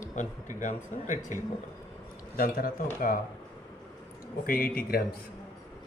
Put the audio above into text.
150 grams red chilli powder. దాని తర్వాత ఒక 80 గ్రామ్స్.